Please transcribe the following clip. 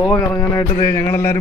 ഗോവ കറങ്ങാനായിട്ട് ദേ ഞങ്ങളെല്ലാവരും.